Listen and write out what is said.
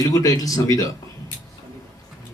Telugu title Samidha.